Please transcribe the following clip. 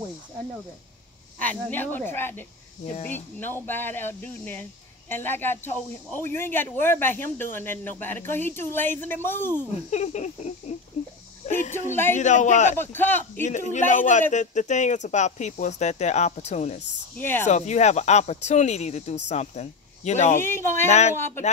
Always. I know that. I never tried to beat nobody or do nothing. And like I told him, oh, you ain't got to worry about him doing that to nobody, because he too lazy to move. He too lazy to pick up a cup. You know what? The thing is about people is that they're opportunists. Yeah. So if you have an opportunity to do something, you know, he ain't gonna have no opportunity.